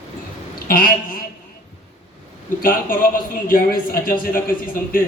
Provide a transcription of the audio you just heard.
आज काल परवापासून ज्यावेळेस आचारसंहिता कशी संपते.